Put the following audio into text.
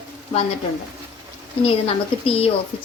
വന്നിട്ടുണ്ട്. ഇനി ഇത് നമുക്ക് തീ ഓഫ്.